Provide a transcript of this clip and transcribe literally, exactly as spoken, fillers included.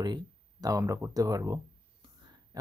করি তাও আমরা করতে পারবো।